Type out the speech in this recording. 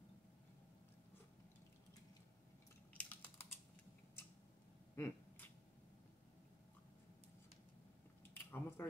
I'm gonna start.